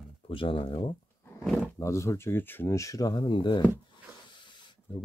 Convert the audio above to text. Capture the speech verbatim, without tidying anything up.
보잖아요. 나도 솔직히 쥐는 싫어하는데.